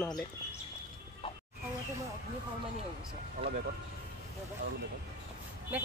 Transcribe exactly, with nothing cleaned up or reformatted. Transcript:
নহ'লে। খঙতে মই অগ্নি শৰ্মানী হৈ গৈছোঁ। অলপ বেকত, অলপ বেকত।